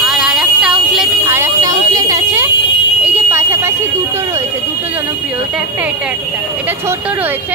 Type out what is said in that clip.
আর একটা আউটলেট আছে, এই যে পাশাপাশি দুটো রয়েছে, দুটো জনপ্রিয়, এটা একটা, এটা একটা। এটা ছোট রয়েছে।